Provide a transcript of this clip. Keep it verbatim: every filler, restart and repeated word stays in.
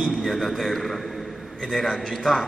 Miglia da terra ed era agitata.